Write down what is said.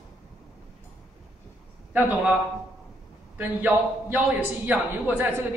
这样懂了？跟腰也是一样，你如果在这个地。